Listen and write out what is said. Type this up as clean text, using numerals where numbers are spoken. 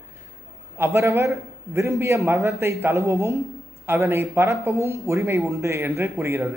அவரவர் விரும்பிய மதத்தை தழுவவும் அதனை பரப்பவும் உரிமை உண்டு என்று கூறுகிறது.